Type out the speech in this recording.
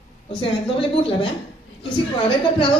O sea, doble burla, ¿verdad? Y sí, por haber comprado.